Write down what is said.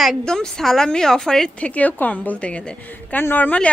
একদম সালামি অফারের থেকেও কম বলতে গেলে, কারণ নর্মালি।